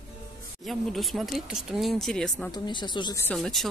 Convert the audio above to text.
Я буду смотреть то, что мне интересно, а то мне сейчас уже все начало.